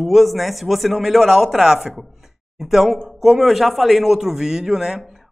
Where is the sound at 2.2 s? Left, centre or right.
Centre.